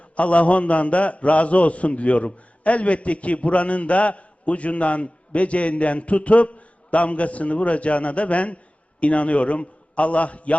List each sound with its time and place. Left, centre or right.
0.2 s a man's voice: left